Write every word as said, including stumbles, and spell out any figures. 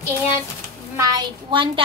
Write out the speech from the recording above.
And my one